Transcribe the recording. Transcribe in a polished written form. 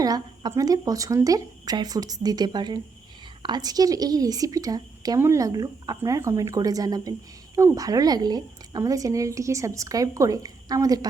আপনাদের পছন্দের dry fruits দিতে পারেন। আজকের এই রেসিপিটা কেমন লাগলো আপনারা কমেন্ট করে জানাবেন এবং ভালো লাগলে আমাদের চ্যানেলটিকে সাবস্ক্রাইব করে আমাদের।